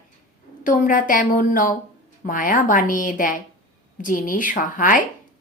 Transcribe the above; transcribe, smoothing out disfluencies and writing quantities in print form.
তোমরা তেমন নও, মায়া বানিয়ে দেয়। যিনি সহায়।